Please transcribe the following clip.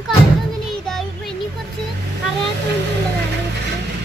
അങ്ങനെ ഇതാ ഇനി കുറച്ച് അറിയാത്തതുകൊണ്ടുള്ളതാണ്.